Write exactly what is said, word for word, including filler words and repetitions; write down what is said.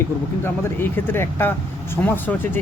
করব। কিন্তু আমাদের এই ক্ষেত্রে একটা সমস্যা হচ্ছে যে।